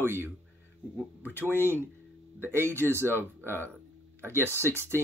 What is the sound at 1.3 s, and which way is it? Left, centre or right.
Speech, right.